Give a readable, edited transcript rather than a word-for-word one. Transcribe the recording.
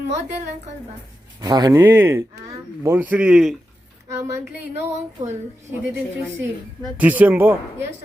Model, uncle ba? 아니, Ah, monthly. Monthly. No, uncle. She didn't receive. Not December? Yes.